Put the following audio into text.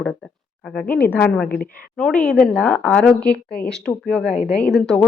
ಬಿಡುತ್ತೆ. ಹಾಗಾಗಿ ನಿಧಾನವಾಗಿಡಿ. ನೋಡಿ, ಇದನ್ನು ಆರೋಗ್ಯಕ್ಕೆ ಎಷ್ಟು ಉಪಯೋಗ ಇದೆ ಇದನ್ನು.